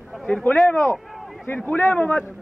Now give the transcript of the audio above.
Circulemos, circulemos.